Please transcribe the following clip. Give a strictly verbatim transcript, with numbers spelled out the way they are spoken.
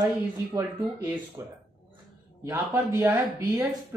Y is equal to a square. यहां पर दिया है बी एक्स।